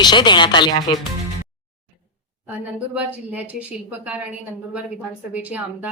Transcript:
विषय देण्यात आले आहेत. नंदुरबार जिल्ह्याचे शिल्पकार आणि नंदुरबार विधानसभेचे आमदार.